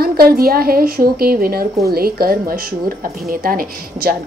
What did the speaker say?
कर दिया है शो के विनर को लेकर मशहूर अभिनेता ने।